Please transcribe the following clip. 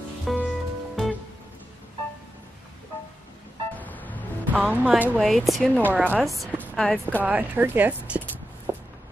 On my way to Nora's, I've got her gift.